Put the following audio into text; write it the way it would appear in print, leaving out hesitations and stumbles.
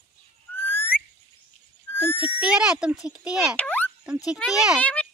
तुम छींकती है रे, तुम छींकती है, तुम छींकती है।